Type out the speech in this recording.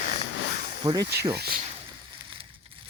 Полячок.